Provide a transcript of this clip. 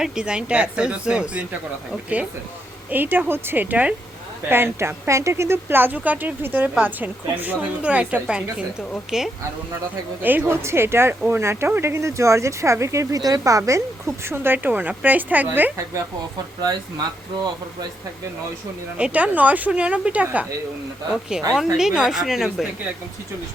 ডিজাইনটা এত জোস। প্রিন্টটা করা থাকবে, ঠিক আছে? এইটা হচ্ছে এটার প্যান্টটা। প্যান্টটা কিন্তু প্লাজো কাটের ভিতরে পাচ্ছেন, খুব সুন্দর একটা প্যান্ট কিন্তু। ওকে, আর ওড়নাটা থাকবে। এই হচ্ছে এটার ওড়নাটাও, এটা কিন্তু জর্জেট ফ্যাব্রিকের ভিতরে পাবেন, খুব সুন্দর একটা ওড়না। প্রাইস থাকবে আপু অফার প্রাইস, মাত্র অফার প্রাইস থাকবে 999। এটা 999 টাকা। এই ওড়নাটা ওকে, অনলি 999 থেকে একদম 46।